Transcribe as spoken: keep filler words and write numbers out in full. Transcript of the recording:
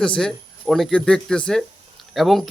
অনেকে দেখতেছে এবং।